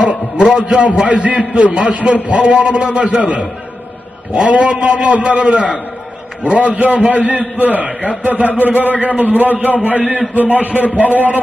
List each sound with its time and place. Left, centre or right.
0.0 s a man's voice: right